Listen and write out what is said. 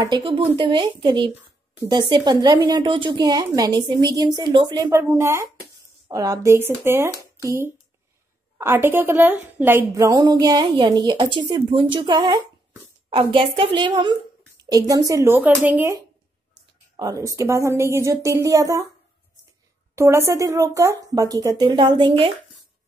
आटे को भूनते हुए करीब 10 से 15 मिनट हो चुके हैं। मैंने इसे मीडियम से लो फ्लेम पर भूना है और आप देख सकते हैं कि आटे का colour light brown हो गया है, यानी ये अच्छे से भून चुका है। अब गैस का फ्लेम हम एकदम से लो कर देंगे और उसके बाद हमने ये जो तिल लिया था, थोड़ा सा तिल रोककर बाकी का तिल डाल देंगे।